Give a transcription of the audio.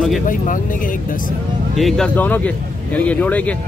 भाई मांगने के 1.10 है। 1.10 दोनों के, यानी कि जोड़े के।